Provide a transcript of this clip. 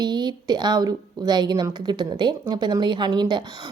Sweet ആ ഒരു ഇതായിരിക്കും നമുക്ക് കിട്ടുന്നത്. അപ്പോൾ നമ്മൾ ഈ ഹണീന്റെ